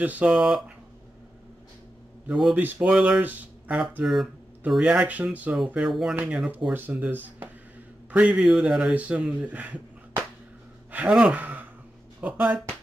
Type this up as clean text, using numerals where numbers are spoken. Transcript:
Just saw there will be spoilers after the reaction, so fair warning, and of course in this preview that I assume, I don't what?